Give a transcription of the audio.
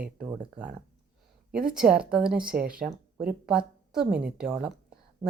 ഇട്ട് കൊടുക്കുകയാണ്. ഇത് ചേർത്തതിന് ശേഷം ഒരു 10 മിനിറ്റോളം.